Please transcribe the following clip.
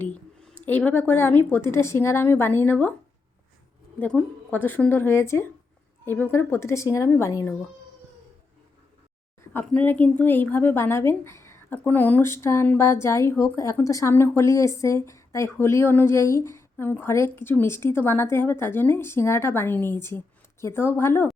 এইভাবে করে আমি প্রতিটা সিঙ্গারা আমি বানিয়ে নেব। দেখুন কত সুন্দর হয়েছে। এইভাবে করে প্রতিটা সিঙ্গারা আমি বানিয়ে নেব। আপনারা কিন্তু এইভাবে বানাবেন। আর কোনো অনুষ্ঠান বা যাই হোক, এখন তো সামনে হোলি এসছে, তাই হোলি অনুযায়ী আমি ঘরে কিছু মিষ্টি তো বানাতে হবে, তার জন্যে সিঙ্গারাটা বানিয়ে নিয়েছি। খেতেও ভালো।